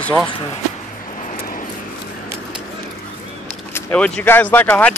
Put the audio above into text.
Is awful. Hey, would you guys like a hot